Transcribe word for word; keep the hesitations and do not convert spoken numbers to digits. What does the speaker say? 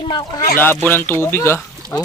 Labo ng tubig ah. Oh.